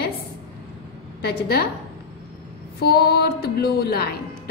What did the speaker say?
Yes, touch the fourth blue line.